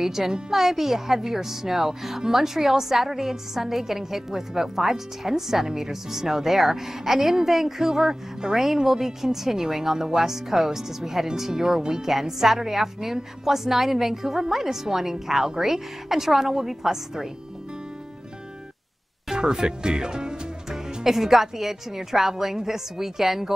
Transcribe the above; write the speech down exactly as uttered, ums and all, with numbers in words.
Region might be a heavier snow. Montreal Saturday into Sunday getting hit with about five to ten centimeters of snow there. And in Vancouver, the rain will be continuing on the west coast as we head into your weekend. Saturday afternoon, plus nine in Vancouver, minus one in Calgary, and Toronto will be plus three. Perfect deal. If you've got the itch and you're traveling this weekend, go